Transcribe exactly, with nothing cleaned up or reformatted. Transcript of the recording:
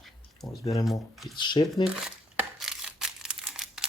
Ось беремо підшипник.